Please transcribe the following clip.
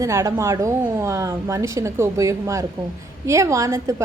நடமாடும், மனுஷனுக்கு உபயோகமாக இருக்கும். ஏன் வானத்து?